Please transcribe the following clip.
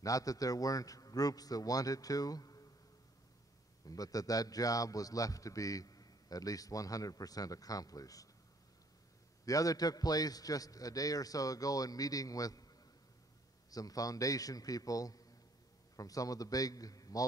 Not that there weren't groups that wanted to, but that that job was left to be at least 100% accomplished. The other took place just a day or so ago in meeting with some foundation people from some of the big